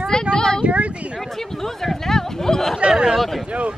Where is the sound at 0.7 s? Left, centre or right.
Right.